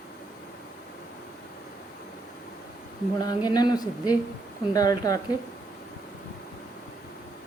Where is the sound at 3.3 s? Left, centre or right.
Centre.